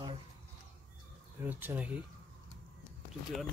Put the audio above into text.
আর বেরোচ্ছে নাকি, যদি।